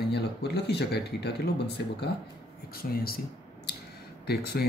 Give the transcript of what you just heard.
અહીંયા લખવું લખી શકાય. થીટા કેટલો બનશે બકા? 180. તો 100.